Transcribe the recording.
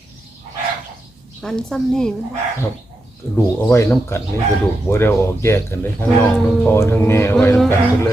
ฝันซ้ำนี่แมันบ่ ครับ กระดูกเอาไว้น้ำกันนี่กระดูกบ่ได้เอาออกแยกกันเลยทั้งน้องทั้งพ่อทั้งแม่เอาไว้น้ำกันหมดเลย